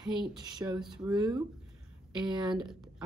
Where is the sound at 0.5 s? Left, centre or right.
Centre.